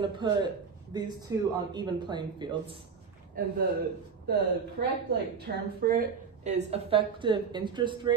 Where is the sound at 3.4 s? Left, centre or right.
Right.